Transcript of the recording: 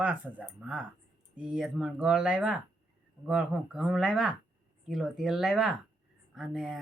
5,000માં. હા, એ અધમણ ગળ લાવ્યા, ગળ હું ઘઉં લાવ્યા, કિલો તેલ લાવ્યા અને.